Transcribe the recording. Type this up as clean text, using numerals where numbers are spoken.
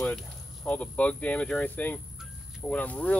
All the bug damage or anything. But what I'm really